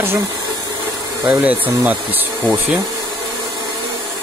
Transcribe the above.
Держим. Появляется надпись «Кофе».